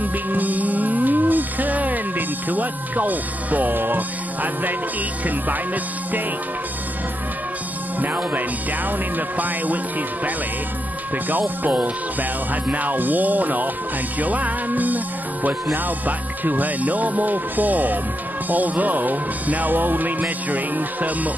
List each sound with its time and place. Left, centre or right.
0.0 s music: right
8.0 s speech: right
11.2 s speech: right